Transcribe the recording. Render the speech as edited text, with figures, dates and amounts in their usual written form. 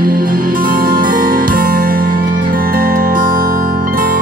(no speech)